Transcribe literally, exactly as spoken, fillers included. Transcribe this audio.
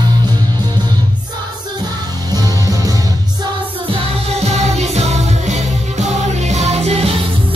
Sonsuza, sonsuza kadar biz onları koruyacağız.